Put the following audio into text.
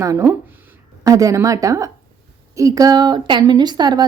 అదనమాట. ఇక 10 మినిట్స్ తర్వాత.